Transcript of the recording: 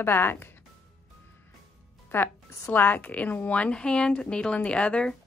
The back, slack in one hand, needle in the other.